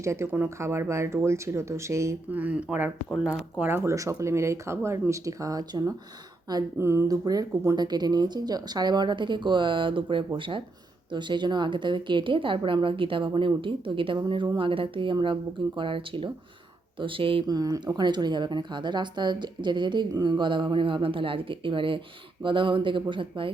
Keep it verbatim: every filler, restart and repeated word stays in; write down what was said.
জাতীয় কোনো খাবার বা রোল ছিল, তো সেই অর্ডার করলা করা হলো, সকলে মিলেই খাবো আর মিষ্টি খাওয়ার জন্য। আর দুপুরের কুপনটা কেটে নিয়েছি, সাড়ে বারোটা থেকে দুপুরের প্রসাদ, তো সেই জন্য আগে থেকে কেটে তারপরে আমরা গীতা ভবনে উঠি। তো গীতা ভবনের রুম আগে থাকতেই আমরা বুকিং করার ছিল, তো সেই ওখানে চলে যাবে, ওখানে খাওয়া দাওয়া। রাস্তা যেতে যেতেই গদা ভবনে ভাবলাম তাহলে আজকে এবারে গদা ভবন থেকে প্রসাদ পাই।